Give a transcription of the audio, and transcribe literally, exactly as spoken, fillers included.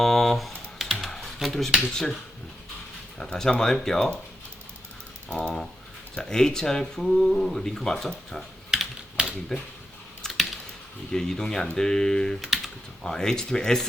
어, 자, 컨트롤 shift 칠. 자, 다시 한번 해볼게요. 어, 자, href 링크 맞죠? 자, 맞은데? 이게 이동이 안 될, 그죠? 아, HTTPS.